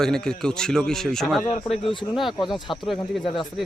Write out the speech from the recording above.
এখানে কেউ ছিল কি সেই সময়? কাটা যাওয়ার পরে কেউ ছিল না, কজন ছাত্র এখান থেকে যাদের রাস্তা দিয়ে।